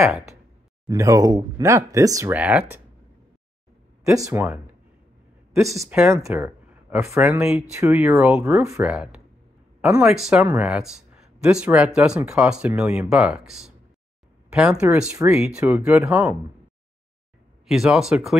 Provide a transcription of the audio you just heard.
Rat. No, not this rat. This one. This is Panther, a friendly 2-year-old roof rat. Unlike some rats, this rat doesn't cost $1 million. Panther is free to a good home. He's also clean.